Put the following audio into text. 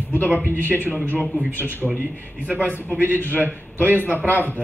Budowa 50 nowych żłobków i przedszkoli. I chcę Państwu powiedzieć, że to jest naprawdę